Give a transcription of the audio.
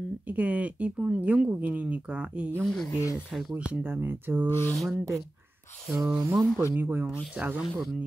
이게 이분 영국인이니까 이 영국에 살고 계신다면 저 먼 범이고요. 작은 범.